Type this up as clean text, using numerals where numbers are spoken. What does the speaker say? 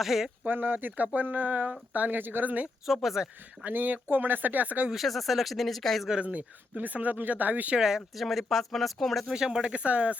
आहे, पण तितका पण ताण घ्यायची गरज नाही, सोपंच आहे. आणि कोंबड्यासाठी असं काही विशेष असं लक्ष देण्याची काहीच गरज नाही. तुम्ही समजा तुमच्या 10-20 शेळ्या आहे, त्याच्यामध्ये 50-50 कोंबड्या तुम्ही 100%.